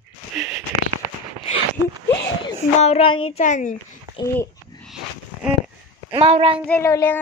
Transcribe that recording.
Maurangi chuanin ih Maurang zelo leng.